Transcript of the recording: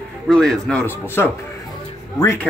Really is noticeable. So, recap.